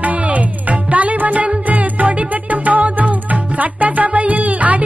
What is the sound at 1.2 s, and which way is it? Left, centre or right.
Music, right.